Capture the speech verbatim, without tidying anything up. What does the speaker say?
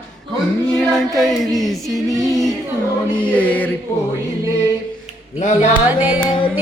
കുഞ്ഞിളം കൈ വീശി നീ കോണിയേറിപ്പോയില്ലേ.